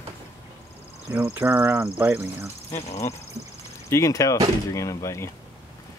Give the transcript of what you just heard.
You don't turn around and bite me, huh? It won't. You can tell if these are gonna bite you.